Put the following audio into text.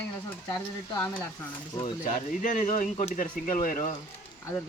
ಸ್ವಲ್ಪ ಚಾರ್ಜರ್ ಇಟ್ಟು ಆಮೇಲೆ ಹಾಕ್ಸೋಣ. ಓ, ಚಾರ್ಜ್ ಇದೇನಿದು ಹಿಂಗೆ ಕೊಟ್ಟಿದ್ದಾರೆ ಸಿಂಗಲ್ ವೈರು? ಅದ್ರ.